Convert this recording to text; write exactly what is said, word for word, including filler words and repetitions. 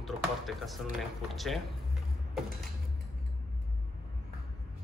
Într-o parte ca să nu ne încurce.